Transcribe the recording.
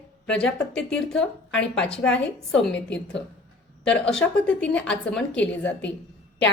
प्रजापत्य तीर्थ आणि पाचवे आहे सौम्य तीर्थ. तर अशा पद्धतीने आचमन केले जाते.